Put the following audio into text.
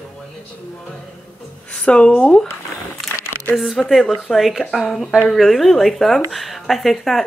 So this is what they look like. I really, really like them. I think that